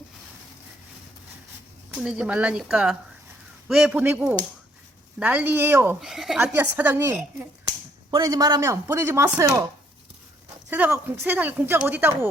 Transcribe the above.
보내지 말라니까 왜 보내고 난리예요. 아띠아 사장님, 보내지 말라면 보내지 마세요. 세상에 공짜가 어디 있다고.